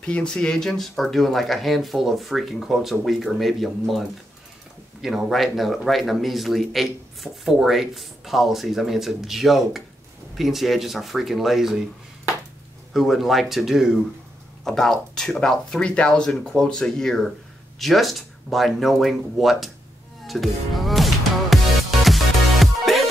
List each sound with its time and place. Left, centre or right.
0.0 s speech: centre
5.0 s speech: centre
12.9 s speech: centre
20.2 s music: centre